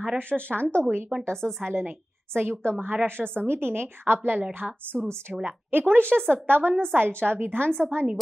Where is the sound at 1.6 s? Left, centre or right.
Right.